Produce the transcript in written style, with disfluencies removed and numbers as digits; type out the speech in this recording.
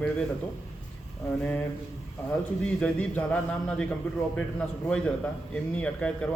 મેળવેલ હતો અને હાલ સુધી જયદીપ ઝાલા નામના જે કમ્પ્યુટર ઓપરેટરના સુપરવાઇઝર હતા, એમની અટકાયત કરવા.